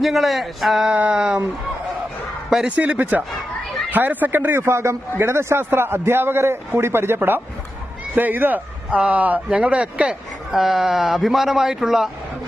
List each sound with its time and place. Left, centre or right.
0.0 s a man's voice: centre
0.9 s speech: centre
2.6 s a man's voice: right
10.5 s a man's voice: centre